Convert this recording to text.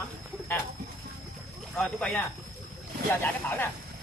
Nè. Rồi chuẩn bị nè. Bây giờ chạy cái thở nè.